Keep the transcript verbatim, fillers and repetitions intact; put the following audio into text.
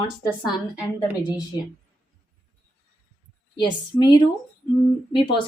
The Sun and the Magician. Yes, మీరు మ్, మీ person.